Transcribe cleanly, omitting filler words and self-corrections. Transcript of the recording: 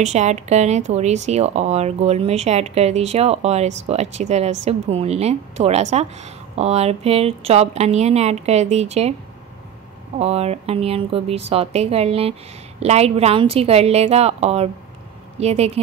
मिर्च ऐड करें थोड़ी सी और गोल मिर्च ऐड कर दीजिए और इसको अच्छी तरह से भून लें थोड़ा सा। और फिर chopped onion add कर दीजिए और अनियन को भी सौते कर लें, लाइट ब्राउन सी कर लेगा। और ये देखें।